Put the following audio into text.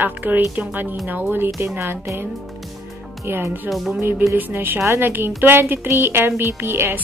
Accurate yung kanina. Ulitin natin. Yan. So, bumibilis na siya. Naging 23 Mbps.